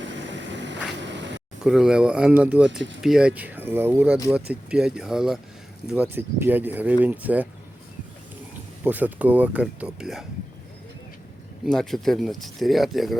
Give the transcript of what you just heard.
Королева Анна 25, Лаура 25, Гала 25 гривень. Це посадкова картопля. На 14 ряд якраз.